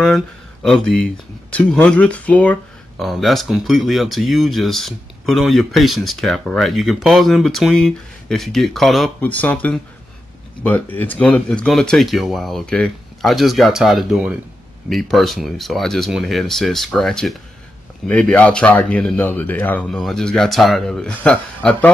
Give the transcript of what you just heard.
Run of the 200th floor. That's completely up to you. Just put on your patience cap, all right? You can pause in between if you get caught up with something, but it's gonna take you a while, okay? I just got tired of doing it, me personally, so I just went ahead and said scratch it. Maybe I'll try again another day. I don't know. I just got tired of it. I thought.